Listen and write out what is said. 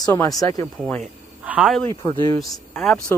So my second point, highly produced, absolutely.